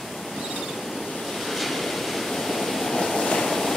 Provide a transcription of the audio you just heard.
(no speech)